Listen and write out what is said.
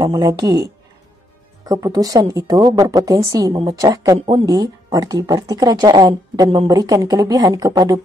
Lama lagi. Keputusan itu berpotensi memecahkan undi parti-parti kerajaan dan memberikan kelebihan kepada